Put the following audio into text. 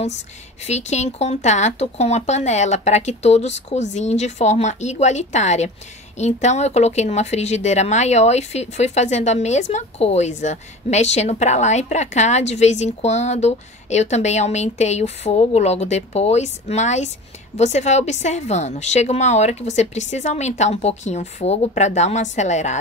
Fiquem em contato com a panela para que todos cozinhem de forma igualitária. Então, eu coloquei numa frigideira maior e fui fazendo a mesma coisa, mexendo para lá e para cá de vez em quando. Eu também aumentei o fogo logo depois, mas você vai observando. Chega uma hora que você precisa aumentar um pouquinho o fogo para dar uma acelerada.